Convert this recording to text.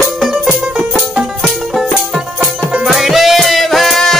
বাইরে।